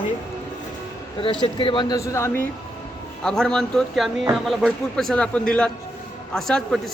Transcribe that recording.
आहे. तर शेतकरी बांधवांसुद्धा आम्ही आभार मानतो की आम्हाला भरपूर प्रतिसाद आपण दिलात. असाच प्रतिसाद.